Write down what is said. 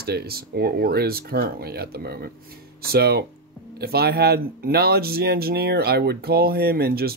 Days, or is currently at the moment. So if I had knowledge as the engineer, I would call him and just